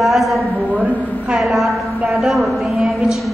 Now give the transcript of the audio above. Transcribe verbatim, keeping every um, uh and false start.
Are born, ख्यालात पैदा होते हैं, विच।